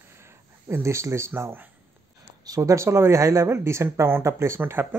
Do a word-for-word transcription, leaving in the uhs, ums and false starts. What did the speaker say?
in this list now. So that's all a very high level, decent amount of placement happens.